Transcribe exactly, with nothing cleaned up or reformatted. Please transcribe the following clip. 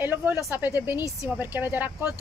E lo, voi lo sapete benissimo perché avete raccolto